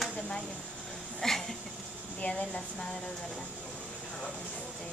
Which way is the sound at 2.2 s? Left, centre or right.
Left.